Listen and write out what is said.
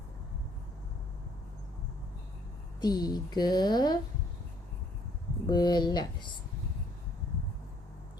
13.